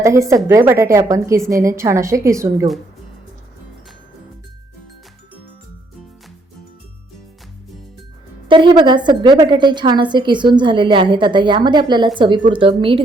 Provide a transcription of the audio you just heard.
आता हे सगळे बटाटे आपण किसणीने छान असे किसून घेऊ. तर हे बघा, सगळे बटाटे छान असे किसून झालेले आहेत. आता यामध्ये आपल्याला चवीपुरतं मीठ